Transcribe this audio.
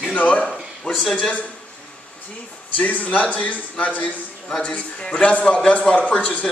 You know it. What you say, Jesse? Jesus. Jesus, not Jesus, not Jesus, not Jesus. But that's why the preachers hit.